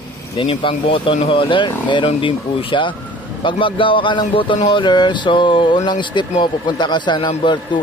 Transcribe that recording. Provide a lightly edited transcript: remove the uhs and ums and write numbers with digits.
Then yung pang button holder, meron din po siya. Pag maggawa ka ng button holder, so unang step mo, pupunta ka sa number 2.